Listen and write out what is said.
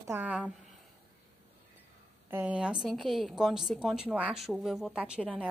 Tá. Assim que se continuar a chuva, eu vou tá tirando ela.